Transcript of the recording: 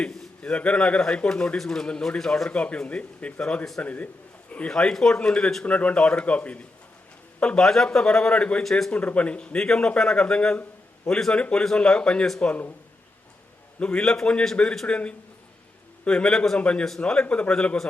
ఈ దగ్గర నా దగ్గర high court notice కూడా ఉంది, notice order copy ఉంది, మీకు తర్వాత ఇస్తాను. ఇది ఈ హైకోర్టు నుండి తెచ్చుకున్నటువంటి ఆర్డర్ కాపీ ఇది. వాళ్ళు బాజాప్తా బరాబర్ అడిగిపోయి చేసుకుంటారు పని. నీకేం నొప్పి నాకు అర్థం కాదు. పోలీసు లాగా పని చేసుకోవాలి. నువ్వు వీళ్ళకి ఫోన్ చేసి బెదిరించుడేంది? నువ్వు ఎమ్మెల్యే కోసం పని చేస్తున్నావా లేకపోతే ప్రజల కోసం?